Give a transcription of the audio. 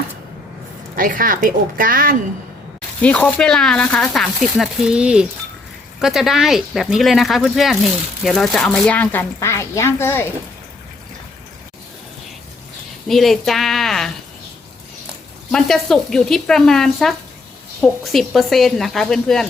ไปค่ะ ไปอบกัน นี่ครบเวลานะคะ 30 นาที ก็จะได้แบบนี้เลยนะคะเพื่อนๆ นี่ เดี๋ยวเราจะเอามาย่างกันไปย่างเลย นี่เลยจ้า มันจะสุกอยู่ที่ประมาณสัก 60%นะคะเพื่อนๆ